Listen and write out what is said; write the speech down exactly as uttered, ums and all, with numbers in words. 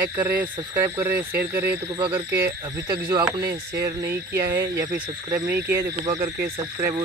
Like कर रहे हैं, सब्सक्राइब कर रहे हैं, शेयर कर रहे हैं, तो कृपा करके अभी तक जो आपने शेयर नहीं किया है या फिर सब्सक्राइब नहीं किया है तो कृपा करके सब्सक्राइब।